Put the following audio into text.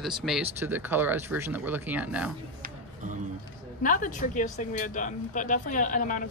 This maze to the colorized version that we're looking at now. Not the trickiest thing we had done, but definitely an amount of